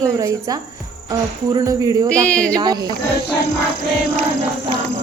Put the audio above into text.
गौराईचा पूर्ण व्हिडिओ दाखवलेला आहे.